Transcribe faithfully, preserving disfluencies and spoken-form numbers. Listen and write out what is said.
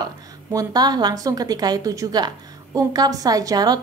Muntah langsung ketika itu juga, ungkap Sajarod.